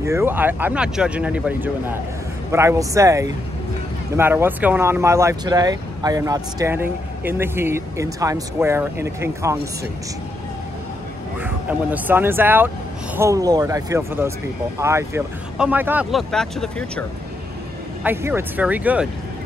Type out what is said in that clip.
You, I'm not judging anybody doing that, but I will say, no matter what's going on in my life today, I am not standing in the heat in Times Square in a King Kong suit. And when the sun is out, oh Lord, I feel for those people. I feel, oh my God, look, Back to the Future. I hear it's very good.